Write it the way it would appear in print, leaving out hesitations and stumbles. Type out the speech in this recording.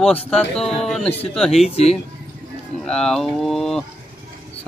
ଅବସ୍ଥା ତ ନିଶ୍ଚିତ ହେଇଛି ଆଉ।